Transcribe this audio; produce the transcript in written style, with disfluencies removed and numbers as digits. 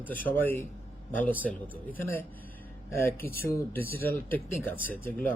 তো সবাই ভালো সেল হতো। এখানে কিছু ডিজিটাল টেকনিক আছে যেগুলো।